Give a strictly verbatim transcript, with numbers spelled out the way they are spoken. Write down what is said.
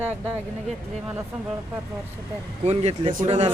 दागिने घेतले, मला सांभाळ पाच वर्ष त्यांनी. कोण घेतले? कुठं झालं?